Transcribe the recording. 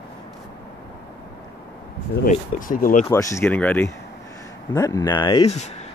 Wait, let's take a look while she's getting ready. Isn't that nice?